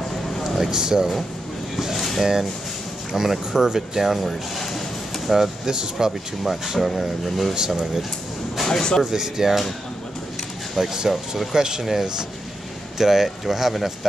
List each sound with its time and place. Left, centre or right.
0.6 s speech: right
2.0 s a sound: centre
3.1 s speech: centre
4.2 s a sound: centre
5.3 s speech: centre
6.4 s speech: centre
7.5 s speech: right
8.6 s speech: centre
9.0 s speech: centre
10.8 s speech: centre
11.5 s speech: right; by 13.9 s centre